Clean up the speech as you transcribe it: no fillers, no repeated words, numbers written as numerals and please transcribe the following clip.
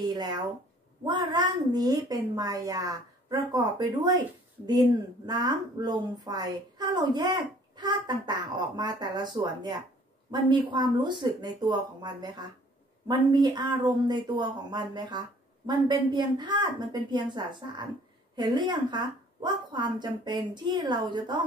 แล้วว่าร่างนี้เป็นมายาประกอบไปด้วยดินน้ำลมไฟถ้าเราแยกธาตุต่างๆออกมาแต่ละส่วนเนี่ยมันมีความรู้สึกในตัวของมันไหมคะ มันมีอารมณ์ในตัวของมันไหมคะมันเป็นเพียงธาตุมันเป็นเพียงสสารเห็นหรือยังคะว่าความจำเป็นที่เราจะต้อง